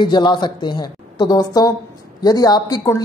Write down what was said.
जला सकते हैं। तो दोस्तों, यदि आपकी कुंडली